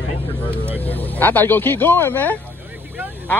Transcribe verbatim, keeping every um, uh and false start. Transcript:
Converter right there. I thought you gonna keep going, man.